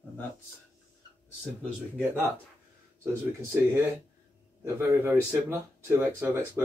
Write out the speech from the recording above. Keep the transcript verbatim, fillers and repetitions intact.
And that's as simple as we can get that. So as we can see here, they're very, very similar. two x over x squared.